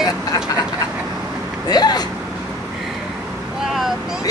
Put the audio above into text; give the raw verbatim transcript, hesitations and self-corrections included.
Yeah. Wow, thank